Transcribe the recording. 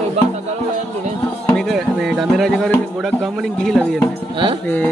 මේක මේ ගමේ රාජකාරිය ගොඩක් ගම් වලින් ගිහිලා තියෙන්නේ. ඈ?